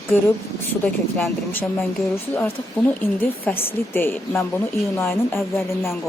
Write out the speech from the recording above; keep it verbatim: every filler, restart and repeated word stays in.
Qırıb suda kökləndirmişəm. Mən görürsüz, artıq bunu indi fəsli deyil. Mən bunu iyun ayının əvvəlindən qoymuşam.